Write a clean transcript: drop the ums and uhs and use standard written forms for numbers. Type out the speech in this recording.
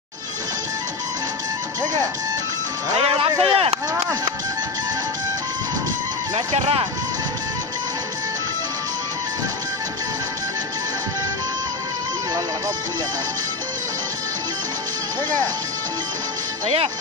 ठीक है, सही है, आप सही है, मैच कर रहा। लड़का भूल जाता है। ठीक है, सही है।